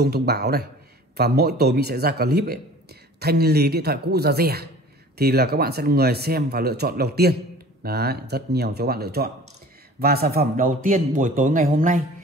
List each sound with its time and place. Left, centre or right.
0.0 s speech: right